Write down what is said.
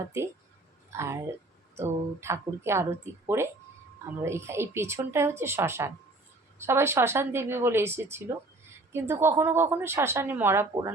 আর তো ঠাকুরকে আরতি করে আমরা এই পেছনটায় হচ্ছে শ্মশান। সবাই শ্মশান দেখবে বলে এসেছিলো, কিন্তু কখনো কখনো শ্মশানে মরা পোড়ানো।